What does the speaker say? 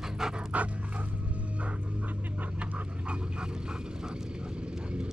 (no speech)